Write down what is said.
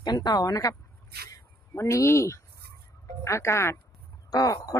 กันต่อนะครับ วันนี้ อากาศ ก็ค่อน